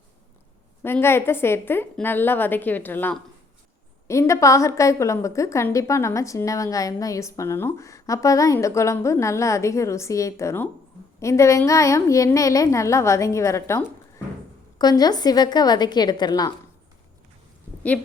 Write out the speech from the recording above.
வெங்காயத்தை சேர்த்து நல்லா வதக்கி விட்டுறலாம். இந்த பாகற்காய் குழம்புக்கு கண்டிப்பாக நம்ம சின்ன வெங்காயம் தான் யூஸ் பண்ணணும். அப்போ தான் இந்த குழம்பு நல்லா அதிக ருசியை தரும். இந்த வெங்காயம் எண்ணெயிலே நல்லா வதங்கி வரட்டும். கொஞ்சம் சிவக்க வதக்கி எடுத்துடலாம்.